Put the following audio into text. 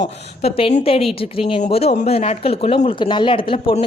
இப்போ பெண் தேடிட்டு இருக்கிறீங்கும் போது 9 நாட்களுக்குள்ளே உங்களுக்கு நல்ல இடத்துல பொண்ணு.